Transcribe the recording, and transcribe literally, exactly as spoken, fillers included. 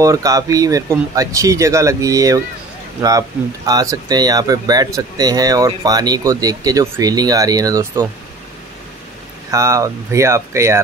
और काफ़ी मेरे को अच्छी जगह लगी है। आप आ सकते हैं यहाँ पे, बैठ सकते हैं और पानी को देख के जो फीलिंग आ रही है ना दोस्तों, हाँ भैया आपका यार।